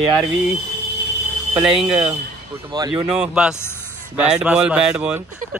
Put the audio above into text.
Are we playing football, you know, बस bad ball, bad ball.